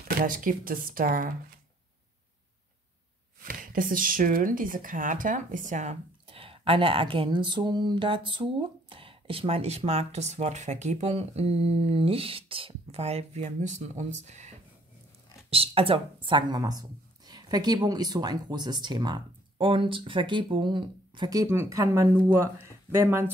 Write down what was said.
Vielleicht gibt es da, das ist schön, diese Karte ist ja eine Ergänzung dazu. Ich meine, ich mag das Wort Vergebung nicht, weil wir müssen uns, also sagen wir mal so, Vergebung ist so ein großes Thema. Und vergeben kann man nur, wenn man